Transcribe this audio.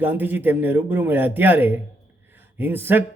ગાંધીજી તેમને રૂબરૂ મળ્યા ત્યારે હિંસક.